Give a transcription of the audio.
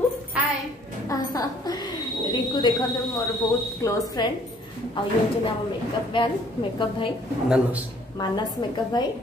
ହାଏ। ରିଙ୍କୁ ଦେଖନ୍ତୁ, ମୋର ବହୁତ କ୍ଲୋଜ୍ ଫ୍ରେଣ୍ଡ। ଆଉ ଇଏ ହେଉଛନ୍ତି ଆମ makeup man, makeup ଭାଇ। ମାନସ। ମାନସ ମେକଅପ୍ ଭାଇ।